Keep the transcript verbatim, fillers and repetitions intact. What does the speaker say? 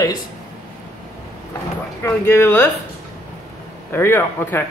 Gonna give it a lift. There you go. Okay.